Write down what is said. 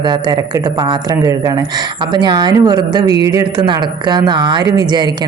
തിരക്കിട്ട് പാത്രം കഴുകാണ്. അപ്പം ഞാൻ വെറുതെ വീഡിയോ എടുത്ത് നടക്കുകയെന്ന് ആരും വിചാരിക്കണ്ട.